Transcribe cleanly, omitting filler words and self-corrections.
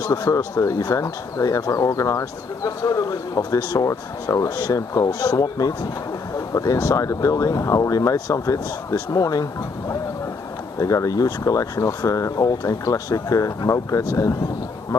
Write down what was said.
It's the first event they ever organized of this sort, so a simple swap meet. But inside the building, I already made some vids this morning. They got a huge collection of old and classic mopeds and.